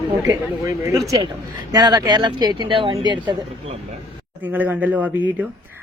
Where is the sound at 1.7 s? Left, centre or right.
Right.